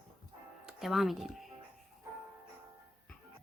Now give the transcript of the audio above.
Devam edelim.